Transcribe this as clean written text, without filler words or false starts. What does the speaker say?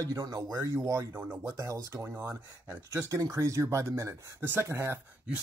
You don't know where you are, you don't know what the hell is going on, and it's just getting crazier by the minute. The second half, you